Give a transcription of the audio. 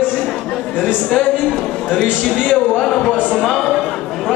Ristehi, rishiliye wana wasomao, mdru